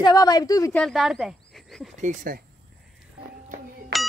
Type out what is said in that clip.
बाबा, तू भी चल ताड़ते। ठीक सै।